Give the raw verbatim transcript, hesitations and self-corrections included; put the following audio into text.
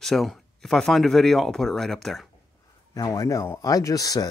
So if I find a video, I'll put it right up there. Now I know I just said